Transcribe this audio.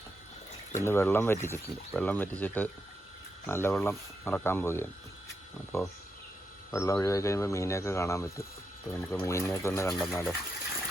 പിന്നെ വെള്ളം വറ്റിച്ചിട്ടുണ്ട്. വെള്ളം വറ്റിച്ചിട്ട് നല്ല വെള്ളം നിറക്കാൻ പോവുകയാണ്. അപ്പോൾ വെള്ളം ഒഴിവായി കഴിയുമ്പോൾ മീനെയൊക്കെ കാണാൻ പറ്റും. അപ്പോൾ നമുക്ക് മീനിനെയൊക്കെ ഒന്ന് കണ്ടെന്നാലോ.